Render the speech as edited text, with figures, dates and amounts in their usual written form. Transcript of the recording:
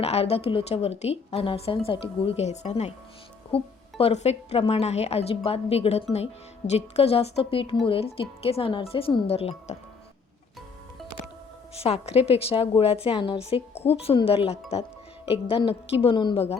अर्धा किलोच्या वरती अनारसांसाठी गूळ घ्यायचा नाही. खूप परफेक्ट प्रमाण आहे, अजिबात बिघडत नाही. जितकं जास्त पीठ मुरेल तितकेच अनारसे सुंदर लागतात. साखरेपेक्षा गुळाचे अनारसे खूप सुंदर लागतात. एकदा नक्की बनवून बघा.